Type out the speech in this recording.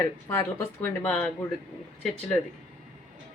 పాటల పుస్తకం అండి మా గుడి చర్చిలోది.